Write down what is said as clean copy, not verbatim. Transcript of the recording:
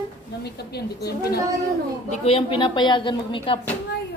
Na-makeup yan. Di ko yan pinapayagan mag-makeup.